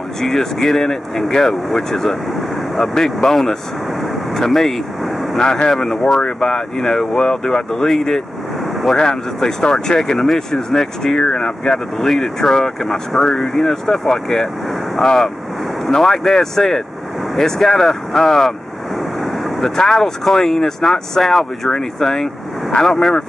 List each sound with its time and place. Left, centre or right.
0.2 s speech: centre
5.4 s speech: centre
19.6 s speech: centre